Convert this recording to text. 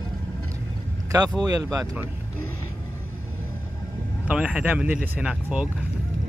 كفو يا الباترول. طبعا إحنا دائما نجلس هناك فوق.